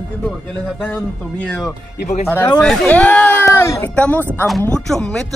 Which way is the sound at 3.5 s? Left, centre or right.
Left.